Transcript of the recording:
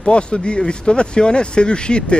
Posto di ristorazione, se riuscite.